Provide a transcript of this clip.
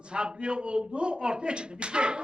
Sabriye olduğu ortaya çıktı. Bitti.